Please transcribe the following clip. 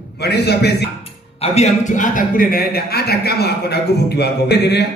Bwana Yesu apewe. Ambia mtu hata kule naenda, hata kama ako na nguvu kiwango. Endelea.